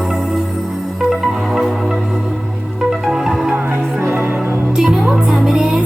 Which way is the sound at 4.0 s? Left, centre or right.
Right.